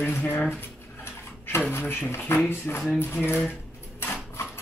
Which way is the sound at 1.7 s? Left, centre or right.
Left.